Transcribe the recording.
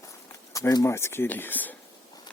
Баймацький ліс.